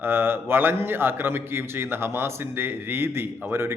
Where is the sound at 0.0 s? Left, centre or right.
Right.